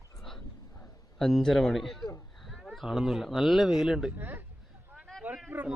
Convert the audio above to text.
5:30 മണി, കാണുന്നില്ല. നല്ല വെയിലുണ്ട്.